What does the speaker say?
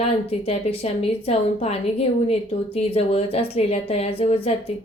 आणते, त्यापेक्षा मीच जाऊन पाणी घेऊन येतो. ती जवळच असलेल्या तळ्याजवळ जाते.